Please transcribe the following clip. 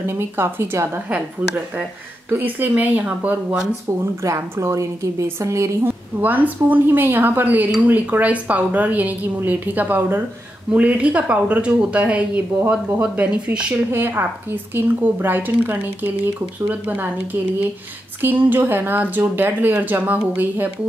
करने में काफ़ी ज़्यादा हेल्पफुल रहता है। तो इसलिए मैं यहाँ पर 1 spoon gram flour यानी कि बेसन ले रही हूँ। 1 स्पून ही मैं यहाँ पर ले रही हूँ लिकोराइस पाउडर यानी कि मुलेठी का पाउडर। मुलेठी का पाउडर जो होता है ये बहुत बहुत बेनिफिशियल है आपकी स्किन को ब्राइटन करने के लिए, खूबसूरत बनाने के लिए। स्किन जो है ना, जो डेड लेयर जमा हो गई है।